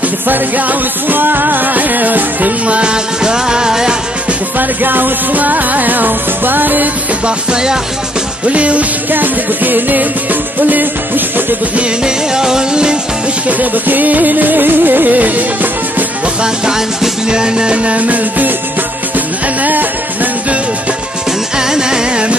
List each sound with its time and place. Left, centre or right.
0.3 s music: right; by 3.9 s centre
4.6 s music: right
7.2 s music: centre
9.1 s music: right
12.0 s music: centre
13.5 s music: right
16.4 s music: centre; by 19.9 s right
21.5 s music: centre